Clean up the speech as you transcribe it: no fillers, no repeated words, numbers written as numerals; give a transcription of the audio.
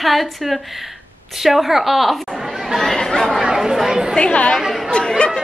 Had to show her off. Say hi.